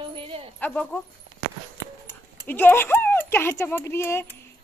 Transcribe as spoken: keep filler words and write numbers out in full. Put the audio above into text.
अब को जो क्या चमक रही है।